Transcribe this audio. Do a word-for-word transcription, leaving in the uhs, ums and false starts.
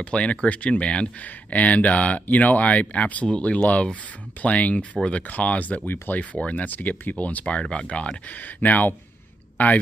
I play in a Christian band, and, uh, you know, I absolutely love playing for the cause that we play for, and that's to get people inspired about God. Now, I've